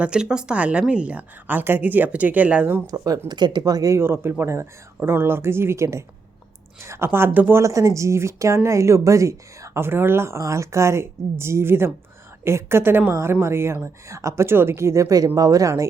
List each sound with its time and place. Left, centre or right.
0.0 s a woman's voice: centre
2.8 s speech: right
3.9 s speech: right
4.9 s speech: right
7.6 s a woman's voice: right
9.7 s speech: right
13.8 s a woman's voice: right
14.4 s speech: right
15.4 s speech: right